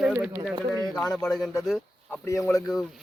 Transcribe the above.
காணப்படுகின்றது. அப்படியே உங்களுக்கு.